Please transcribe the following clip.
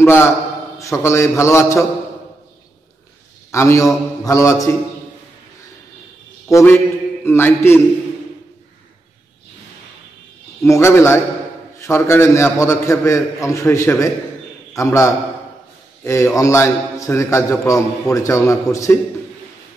তোমরা সকলে ভালো আছো, আমিও ভালো আছি। কোভিড-19 মোকাবিলায় সরকারের নেওয়া পদক্ষেপের অংশ হিসেবে আমরা এই অনলাইন শ্রেণী কার্যক্রম পরিচালনা করছি।